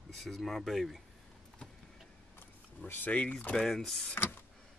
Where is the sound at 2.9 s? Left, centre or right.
Left.